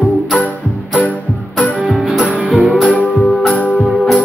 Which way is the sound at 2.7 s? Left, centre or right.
Left.